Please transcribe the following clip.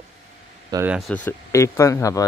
大概41分，差不多。